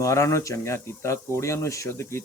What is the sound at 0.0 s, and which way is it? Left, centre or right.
Speech, left.